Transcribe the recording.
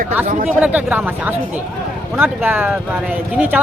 আশুদে বলে একটা গ্রাম আছে, আশুদে। ওনার মানে যিনি চালা।